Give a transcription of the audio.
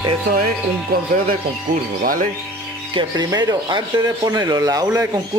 Eso es un consejo de concurso, ¿vale? Que primero, antes de ponerlo en la aula de concurso,